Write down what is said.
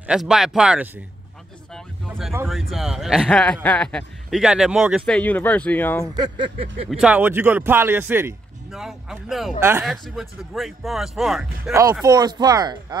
That's bipartisan. I'm just Tommy Phillips had a great time. He got that Morgan State University on. We talk what you go to Polia City. No, no. I actually went to the Great Forest Park. Oh, Forest Park.